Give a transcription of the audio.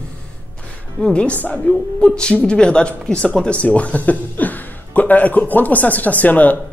Ninguém sabe o motivo de verdade por que isso aconteceu. Quando você assiste a cena.